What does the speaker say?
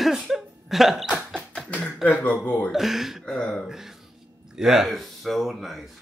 That's my boy. That is so nice.